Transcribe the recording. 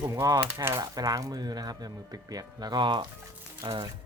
ผมก็แค่ไปล้างมือนะครับเนี่ยมือเปียกๆ แล้วก็